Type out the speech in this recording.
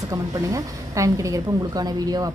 Comment பண்ணுங்கள். Time கிடைக்கிறப்ப உங்களுக்கான video.